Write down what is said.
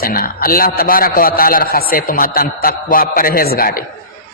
না। আল্লাহ তাবারাক ওয়া তাআলার কাছে তোমাতান তাকওয়া, পরহেজগারি।